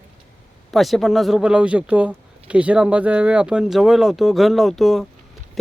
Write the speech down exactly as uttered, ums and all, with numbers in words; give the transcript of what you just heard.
पाचशे पन्नास रुपये लावू शकतो. केशर आंबा ज्यावेळी आपण जवळ लावतो, घन लावतो.